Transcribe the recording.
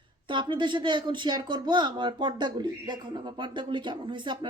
তো আপনাদের সাথে এখন শেয়ার করব আমার পর্দাগুলি। দেখুন আমার পর্দাগুলি কেমন হয়েছে আপনারা।